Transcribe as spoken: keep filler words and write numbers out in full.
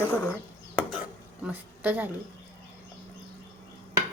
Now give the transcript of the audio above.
करूयात. मस्त झाली.